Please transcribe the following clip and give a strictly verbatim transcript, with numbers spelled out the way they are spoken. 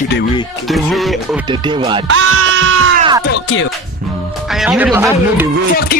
The way, the way of the devil. Ah! Fuck you. You do not know the way. Fuck you.